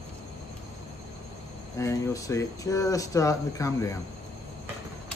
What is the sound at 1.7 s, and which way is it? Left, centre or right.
Speech, centre.